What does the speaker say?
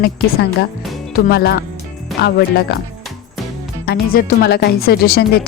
नक्की सांगा तुम्हाला आवडला का. आणि जर तुम्हाला काही सजेशन द्यायचे.